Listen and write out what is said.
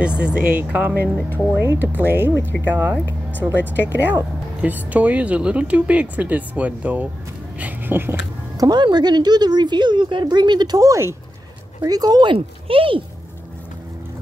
This is a common toy to play with your dog, so let's check it out. This toy is a little too big for this one, though. Come on, we're gonna do the review. You gotta bring me the toy. Where are you going? Hey!